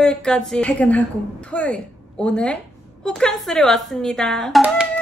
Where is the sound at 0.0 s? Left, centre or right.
Centre.